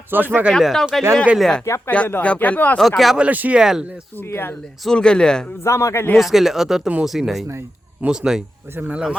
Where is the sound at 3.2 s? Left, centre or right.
Right.